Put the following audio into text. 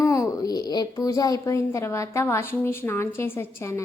పూజ అయిపోయిన తర్వాత washing machine on చేసి వచ్చాను.